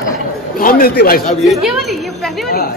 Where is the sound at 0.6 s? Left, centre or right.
Left.